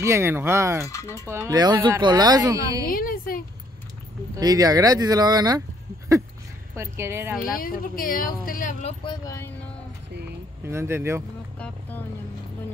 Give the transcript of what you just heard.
Bien enojada. Nos podemos Le da un su colazo. Imagínese. Y de a gratis se lo va a ganar. Por querer hablar. Sí, porque ya usted le habló, pues, ay, no. Sí. Y no entendió. No capta, doña.